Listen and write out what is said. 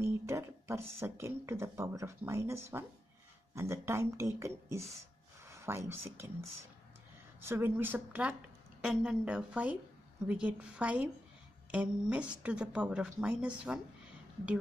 Meter per second to the power of minus 1, and the time taken is 5 seconds. So when we subtract 10 and 5, we get 5 ms to the power of minus 1.